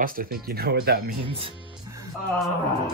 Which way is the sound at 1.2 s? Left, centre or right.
Right.